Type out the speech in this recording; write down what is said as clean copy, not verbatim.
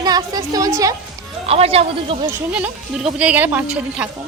না আস্তে আস্তে বলছে আবার যাবো দুর্গাপূজার সময়, জানো দুর্গাপূজায় গেলে 5-6 দিন থাকবো।